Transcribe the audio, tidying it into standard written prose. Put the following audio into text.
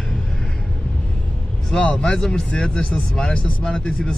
Pessoal, mais um Mercedes esta semana. Esta semana tem sido a